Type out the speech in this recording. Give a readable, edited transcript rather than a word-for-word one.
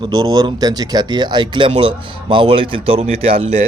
दूरवरून त्यांची ख्याती ऐकल्यामुळं मावळ येथील तरुण इथे आलेले आहेत.